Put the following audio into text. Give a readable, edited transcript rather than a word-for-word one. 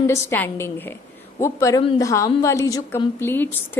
Understanding है, वो परम धाम वाली जो कंप्लीट।